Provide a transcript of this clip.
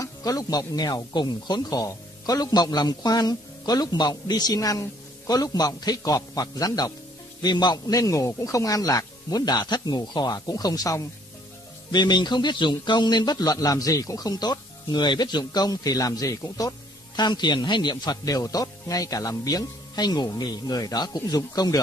Có lúc mộng nghèo cùng khốn khổ, có lúc mộng làm quan, có lúc mộng đi xin ăn, có lúc mộng thấy cọp hoặc rắn độc. Vì mộng nên ngủ cũng không an lạc, muốn đả thất ngủ khò cũng không xong. Vì mình không biết dụng công nên bất luận làm gì cũng không tốt. Người biết dụng công thì làm gì cũng tốt. Tham thiền hay niệm Phật đều tốt, ngay cả làm biếng hay ngủ nghỉ người đó cũng dụng công được.